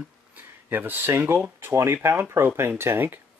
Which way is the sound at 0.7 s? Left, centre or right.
Right.